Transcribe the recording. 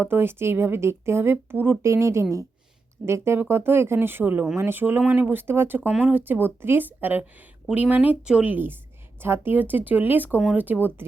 কত এসছে এইভাবে দেখতে হবে, পুরো টেনে টেনে দেখতে হবে কত। এখানে 16, মানে 16 মানে বুঝতে পারছো, কোমর হচ্ছে 32 আর 20 মানে 40, ছাতি হচ্ছে 40, কোমর হচ্ছে 32।